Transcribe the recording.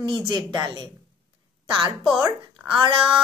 নিজের ডালে। তারপর আরাম।